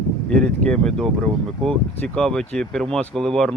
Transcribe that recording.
І рідкими добривами. Кого цікавить Первомайсько-Ливарну.